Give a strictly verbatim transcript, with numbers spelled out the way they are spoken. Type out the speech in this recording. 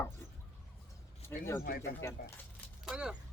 ไม่เดี๋ยวกินกันกัน ไปเด้อ